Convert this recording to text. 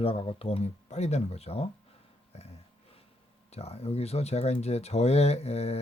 연락하고 도움이 빨리 되는 거죠. 예. 자, 여기서 제가 이제 저의